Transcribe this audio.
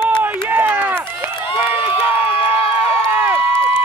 Yeah! Way to go, Matt!